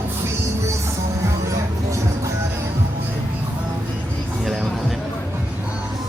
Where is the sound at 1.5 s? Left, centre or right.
Right.